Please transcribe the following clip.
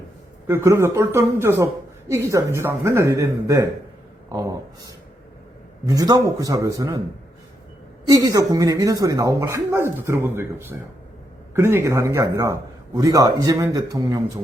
그러면서 똘똘 뭉쳐서 이기자 민주당 맨날 이랬는데 민주당 워크샵에서는 이기자 국민의힘 이런 소리 나온 걸 한마디도 들어본 적이 없어요. 그런 얘기를 하는 게 아니라 우리가 이재명 대통령